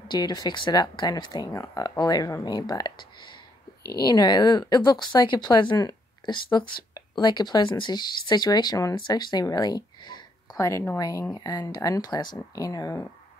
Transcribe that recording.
Do to fix it up kind of thing all over me. But, you know, it looks like a pleasant, this looks like a pleasant situation when it's actually really quite annoying and unpleasant.